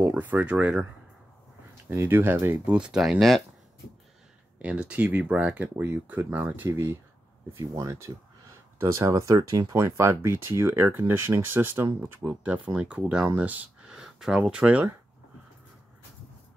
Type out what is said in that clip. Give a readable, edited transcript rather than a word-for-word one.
Refrigerator. And you do have a booth dinette and a TV bracket where you could mount a TV if you wanted to. It does have a 13.5 BTU air conditioning system, which will definitely cool down this travel trailer.